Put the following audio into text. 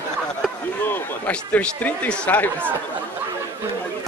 Mas tem uns 30 ensaios.